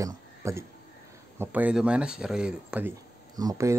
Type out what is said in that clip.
10. 35 - 25 10. 35.